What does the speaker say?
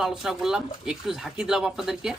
আলোচনা করলাম, একটু ঝাঁকি দিলাম আপনাদেরকে।